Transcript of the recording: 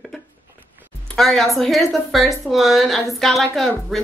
All right, y'all, so here's the first one. I just got like a really